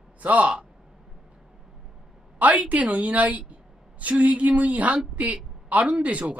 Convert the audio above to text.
さあ、相手のいない守秘義務違反ってあるんでしょうか。